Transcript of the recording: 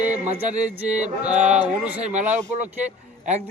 মাজারের যে ওরসের মেলা উপলক্ষে।